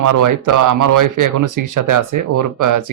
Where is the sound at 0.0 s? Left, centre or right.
Right.